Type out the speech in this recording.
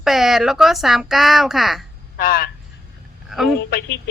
8แล้วก็39ค่ะ ค่ะ ลงไปที่